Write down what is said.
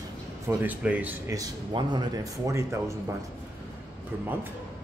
For this place is 140,000 baht per month.